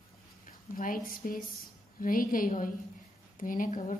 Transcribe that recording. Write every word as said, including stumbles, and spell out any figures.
White space રહી ગઈ હોય તો એને કવર.